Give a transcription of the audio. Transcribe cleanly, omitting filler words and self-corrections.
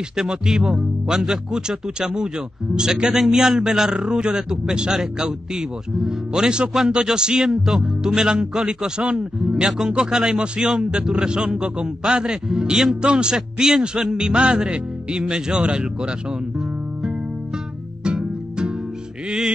Triste motivo, cuando escucho tu chamullo, se queda en mi alma el arrullo de tus pesares cautivos. Por eso cuando yo siento tu melancólico son, me acongoja la emoción de tu rezongo, compadre, y entonces pienso en mi madre y me llora el corazón. Sí.